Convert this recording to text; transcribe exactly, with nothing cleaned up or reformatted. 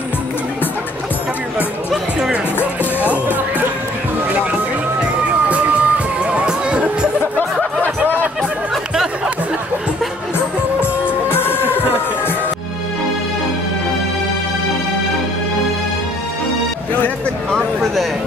Come here, buddy. Come here. Is that the comp for the